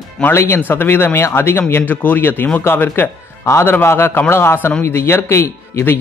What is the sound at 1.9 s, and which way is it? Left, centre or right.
Speech, left.